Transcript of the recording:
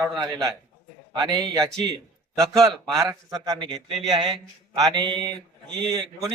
आलेला आहे आणि याची दखल महाराष्ट्र सरकारने घेतलेली आहे आणि ही कोणी.